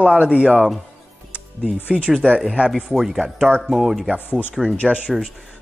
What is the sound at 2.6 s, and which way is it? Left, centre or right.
Speech, centre.